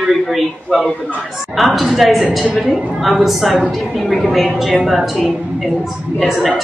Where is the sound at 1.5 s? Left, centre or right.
Centre.